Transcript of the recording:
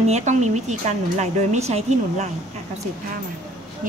อันนี้ต้องมีวิธีการหนุนไหล่โดยไม่ใช้ที่หนุนไหล่อ่ะเอาเศษผ้ามา